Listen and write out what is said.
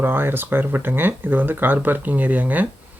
ஒரு 1000 ஸ்கொயர் ஃபீட்டுங்க. இது வந்து கார் பார்க்கிங் ஏரியாங்க.